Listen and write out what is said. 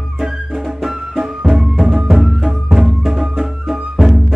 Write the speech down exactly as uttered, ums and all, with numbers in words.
(no speech)